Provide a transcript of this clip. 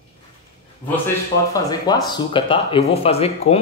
Vocês podem fazer com açúcar, tá? Eu vou fazer com